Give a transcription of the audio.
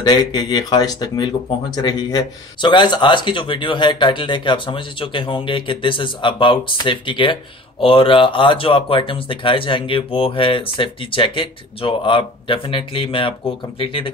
Day कि ये ख्वाहिश तकमील को पहुंच रही है। सो गाइस, आज की जो वीडियो है टाइटल देख के आप समझ ही चुके होंगे कि this is about safety gear. और आज जो आपको आइटम्स दिखाए जाएंगे वो है सेफ्टी जैकेट, जो आप डेफिनेटली मैं आपको कम्प्लीटली।